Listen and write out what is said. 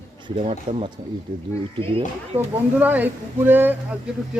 ছুঁড়ে মারতাম মাঝখানে একটু দূরে। তো বন্ধুরা, এই পুকুরে আজকে একটু।